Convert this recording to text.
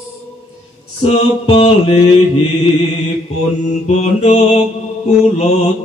Sepalihipun bondo kula.